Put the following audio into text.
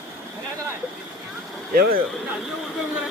എവിടെ?